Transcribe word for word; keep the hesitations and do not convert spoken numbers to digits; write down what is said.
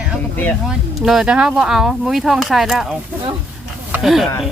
เตี้ย เลยแต่เฮาบ่เอาบ่มีทองใส่แล้ว เอา